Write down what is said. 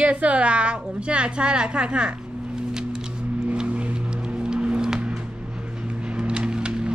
叶色啦，我们先来拆来看看。